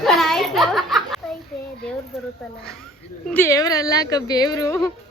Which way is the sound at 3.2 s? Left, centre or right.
Centre.